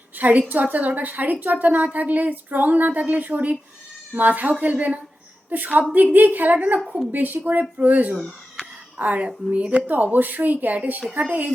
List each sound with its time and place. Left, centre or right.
0.2 s a woman's voice: right
9.8 s a woman's voice: right